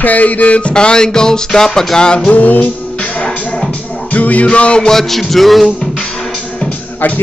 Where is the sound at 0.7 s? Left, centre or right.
Left.